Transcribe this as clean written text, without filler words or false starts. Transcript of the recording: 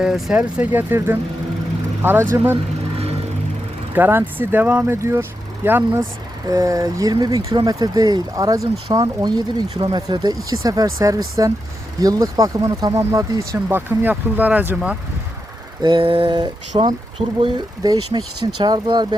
Servise getirdim. Aracımın garantisi devam ediyor. Yalnız 20.000 kilometre değil. Aracım şu an 17.000 kilometrede. İki sefer servisten yıllık bakımını tamamladığı için bakım yapıldı aracıma. Şu an turboyu değişmek için çağırdılar.